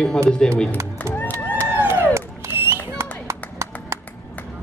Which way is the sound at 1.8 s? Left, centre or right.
Right.